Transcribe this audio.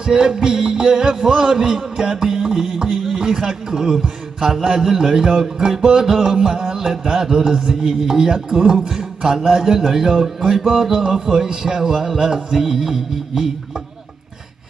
সে BA ফরীক্ষা দি হাক্কু, কালা oil গই বড় মালদারর ঝি হাক্কু, কালা অইল গই বড় ফইসাওয়ালা ঝি।